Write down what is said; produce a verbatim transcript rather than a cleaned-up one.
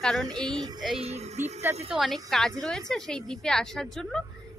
কারণ এই এই দ্বীপটাতে তো অনেক কাজ রয়েছে, সেই দ্বীপে আসার জন্য।